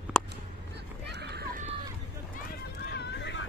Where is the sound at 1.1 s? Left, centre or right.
Right.